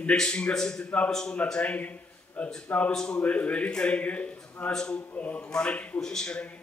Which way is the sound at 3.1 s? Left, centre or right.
Left.